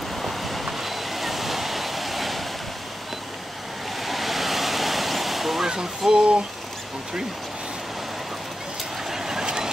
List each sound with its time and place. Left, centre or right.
0.1 s waves: centre
4.0 s waves: centre
5.7 s a sound: centre
9.1 s vehicle: centre